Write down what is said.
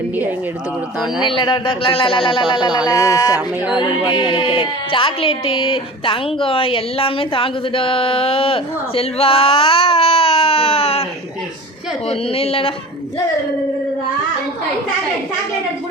வண்டி வாங்கி எடுத்து கொடுத்தாங்க. ஒன்றும் இல்லடா. செமையாக அழுவான்னு நினைக்கிறேன். சாக்லேட்டு, தங்கம் எல்லாமே தாங்குதுடா செல்வா. ஒன்றும் இல்லைடா. சாக்லேட்.